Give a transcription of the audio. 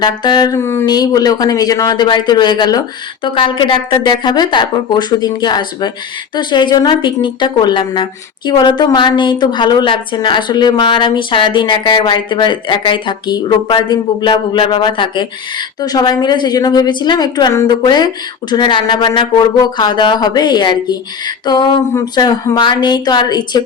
Doctor নেই বলে ওখানে মেজো ননদের বাড়িতে রয়ে গেল। তো কালকে ডাক্তার দেখাবে, তারপর পরশু দিনকে আসবে। তো সেই জন্য আর পিকনিকটা করলাম না। কি বলতো, মা নেই তো ভালো লাগছে না। আসলে মা আর আমি সারাদিন একা বাড়িতে একাই থাকি। রোববার দিন বুবলার বাবা থাকে। তো সবাই মিলে সেই জন্য ভেবেছিলাম একটু আনন্দ করে উঠোনে রান্না বান্না করবো, খাওয়া দাওয়া হবে এই আর কি। তো মা নেই তো আর ইচ্ছে।